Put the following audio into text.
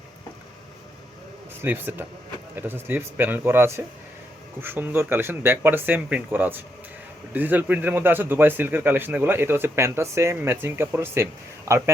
Sleeves, এটা হচ্ছে sleeves, panel করা আছে, খুব সুন্দর কালেকশন। ব্যাক পার্টে সেম প্রিন্ট করা আছে, ডিজিটাল প্রিন্টের মধ্যে আছে দুবাই সিল্কের কালেকশন এগুলো। এটা হচ্ছে প্যান্টটা সেম ম্যাচিং কাপড়ের সেম। আর।